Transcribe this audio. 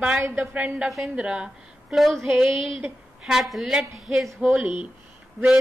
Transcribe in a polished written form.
By the friend of Indra, close hailed, hath let his holy way.